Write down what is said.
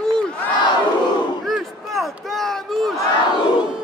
Espartanos!